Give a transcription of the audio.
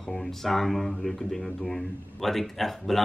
Gewoon samen leuke dingen doen. Wat ik echt belangrijk